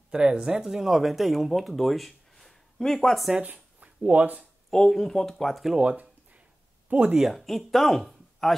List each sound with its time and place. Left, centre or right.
0.1 s speech: centre
3.4 s speech: right
4.6 s speech: centre
5.8 s a sound: right
6.9 s speech: right
7.2 s speech: centre